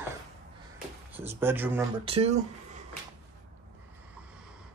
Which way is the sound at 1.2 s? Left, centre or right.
Centre.